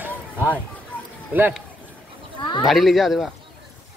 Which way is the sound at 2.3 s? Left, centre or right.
Left.